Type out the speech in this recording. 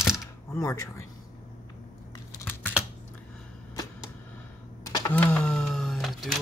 One more try. Do